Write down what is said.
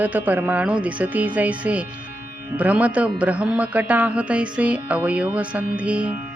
परमाणु दिसती जैसे, भ्रमत ब्रह्मकटाह तैसे अवयव संधी.